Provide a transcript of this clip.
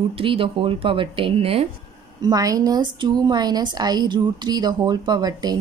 Root 3 the whole power 10 minus 2 minus I root 3 the whole power 10.